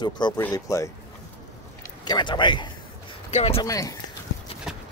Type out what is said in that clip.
To appropriately play. Give it to me! Give it to me!